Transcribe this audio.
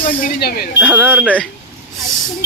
അതാ പറഞ്ഞേ.